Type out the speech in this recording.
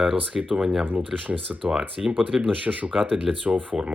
Розхитування внутрішньої ситуації. Їм потрібно ще шукати для цього форму.